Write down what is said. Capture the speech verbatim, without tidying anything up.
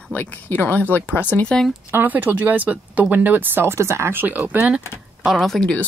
Like, you don't really have to like press anything. I don't know if I told you guys, but the window itself doesn't actually open. I don't know if I can do this.